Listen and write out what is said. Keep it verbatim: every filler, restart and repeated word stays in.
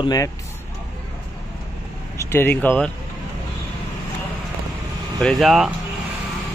Mats, steering cover, Brezza.